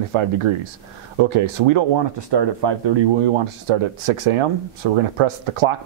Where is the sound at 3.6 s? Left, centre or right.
Right.